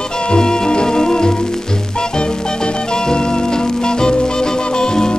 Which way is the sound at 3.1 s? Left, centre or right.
Left.